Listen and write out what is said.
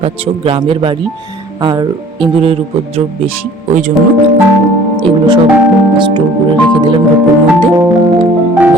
পাচ্ছ গ্রামের বাড়ি আর ইঁদুরের উপদ্রব বেশি, ওই জন্য এগুলো সব স্টোর করে রেখে দিলাম ঢোপের মধ্যে।